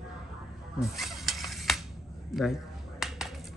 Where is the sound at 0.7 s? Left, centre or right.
Centre.